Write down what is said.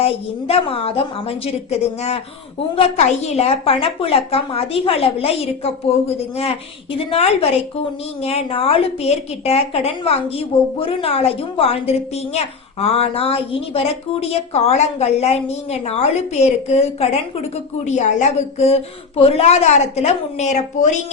இந்த மாதம் அமைஞ்சிருக்குதுங்க. உங்க கையில பணப்புழக்கம் அதிக அளவுல இருக்க போகுதுங்க. இது நாள் வரைக்கும் நீங்க 4 பேர்கிட்ட கடன் வாங்கி ஒவ்வொரு நாளையும் வாழ்ந்திருப்பீங்க. ஆனா இனி வரக்கூடிய காலங்கள்ல நீங்க 4 பேருக்கு கடன் கொடுக்கக்கூடிய அளவுக்கு பொருளாதாரத்துல முன்னேற போறீங்க.